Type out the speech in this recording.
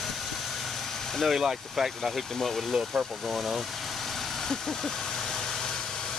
I know he liked the fact that I hooked him up with a little purple going on.